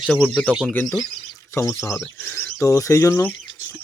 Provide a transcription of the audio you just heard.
ফুটবে তখন কিন্তু সমস্যা হবে। তো সেই জন্য।